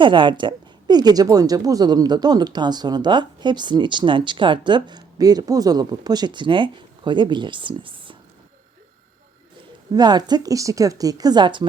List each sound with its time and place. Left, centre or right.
0.0 s a woman's voice: centre
9.9 s a woman's voice: centre